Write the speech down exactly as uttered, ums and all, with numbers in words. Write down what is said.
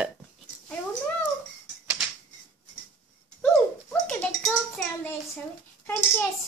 I don't know. Ooh, look at the goat down there. Come here.